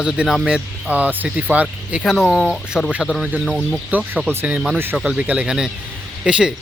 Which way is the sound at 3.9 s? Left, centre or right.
Centre.